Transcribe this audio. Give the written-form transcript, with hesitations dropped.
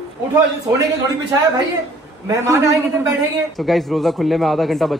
उठो, सोने के थोड़ी बिछाया भाई, ये मेहमान आएंगे तो बैठेंगे। तो गाइस रोजा खुलने में आधा घंटा बचा।